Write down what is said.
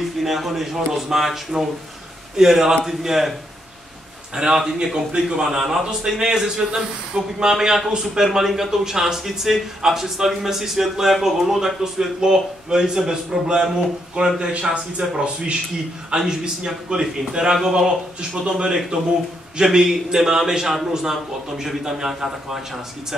Jiného, než ho rozmáčknout, je relativně komplikovaná. No a to stejné je se světlem, pokud máme nějakou super malinkatou částici a představíme si světlo jako vlnu, tak to světlo velice bez problému kolem té částice prosviští, aniž by s ní jakkoliv interagovalo, což potom vede k tomu, že my nemáme žádnou známku o tom, že by tam nějaká taková částice.